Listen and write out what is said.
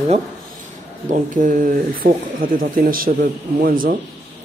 Donc الفوق غادي تعطينا الشباب moins 1.